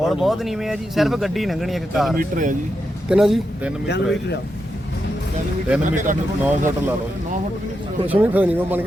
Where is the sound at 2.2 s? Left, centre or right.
Right.